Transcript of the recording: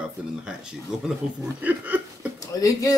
Feeling the hot shit going on for real. It get